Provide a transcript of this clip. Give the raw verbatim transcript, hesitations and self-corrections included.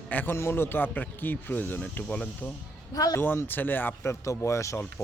এখন মূলত আপনার কি প্রয়োজন একটু বলেন তো? ভালো। জোয়ান ছেলে, আপনার তো বয়স অল্প।